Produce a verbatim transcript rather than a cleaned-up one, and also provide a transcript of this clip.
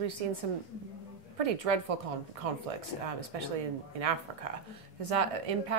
We've seen some pretty dreadful con- conflicts, um, especially in, in Africa. Does that impact?